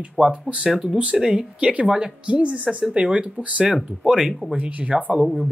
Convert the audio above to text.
24% do CDI, que equivale a 15,68%. Porém, como a gente já falou, o